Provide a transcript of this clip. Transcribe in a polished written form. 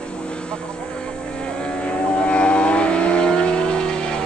(no speech)